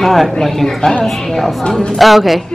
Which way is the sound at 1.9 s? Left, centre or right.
Centre.